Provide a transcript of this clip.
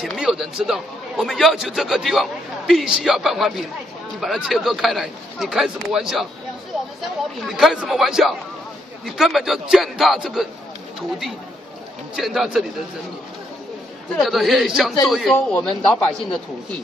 没有人知道。我们要求这个地方必须要办环评，你把它切割开来，你开什么玩笑？你开什么玩笑？你根本就践踏这个土地，践踏这里的人民。这个土地是征收我们老百姓的土地。